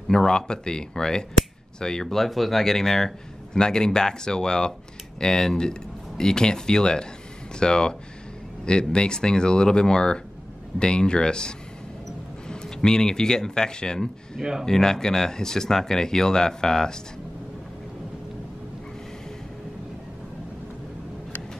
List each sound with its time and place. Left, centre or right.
0.1 s speech: centre
14.4 s speech: centre
14.7 s speech: centre